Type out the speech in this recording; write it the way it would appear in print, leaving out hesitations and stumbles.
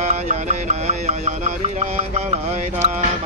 呀那那呀呀那滴当个来他。